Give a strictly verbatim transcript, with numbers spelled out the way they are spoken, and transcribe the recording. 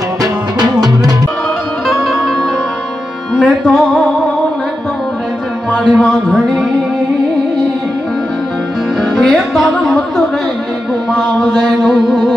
ને તો ને તો રે મારી વાઘણી, એ તાર મત રે ગુમાવજેનું.